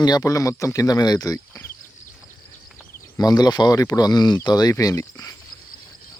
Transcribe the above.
గ్యాపుల్లో మొత్తం కింద మీద అవుతుంది. మందుల పవర్ ఇప్పుడు అంత అయిపోయింది.